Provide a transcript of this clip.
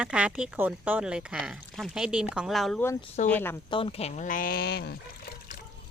นะคะที่โคนต้นเลยค่ะทำให้ดินของเราร่วนซุยลำต้นแข็งแรง